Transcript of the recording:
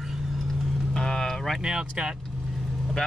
Right now it's got about